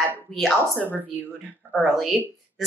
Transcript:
We also reviewed early.